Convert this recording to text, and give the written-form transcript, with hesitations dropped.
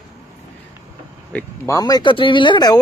මම එක three wheel එකට.